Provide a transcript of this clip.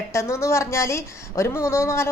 പെട്ടെന്ന് പറഞ്ഞാൽ ഒരു 3-4.